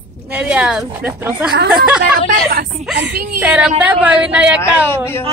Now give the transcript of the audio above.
Media destrozada. Pero Pepas, al fin. Pero Pepa vino y acabo.